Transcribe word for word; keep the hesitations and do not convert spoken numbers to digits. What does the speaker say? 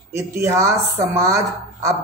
इतिहास, समाज, आप।